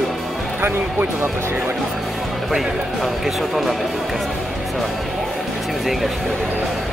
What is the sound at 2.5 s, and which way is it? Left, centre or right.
Speech, centre.